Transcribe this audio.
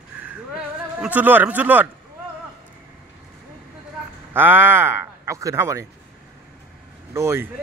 มันสุดโลด มันสุดโลด เอาขึ้นเฮาบัดนี้ โดย